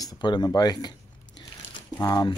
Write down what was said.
To put in the bike.